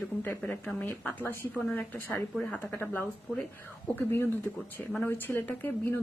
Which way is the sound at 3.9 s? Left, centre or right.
Left.